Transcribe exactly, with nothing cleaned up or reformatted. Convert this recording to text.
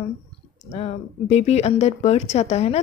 Baby अंदर बढ़ जाता है ना।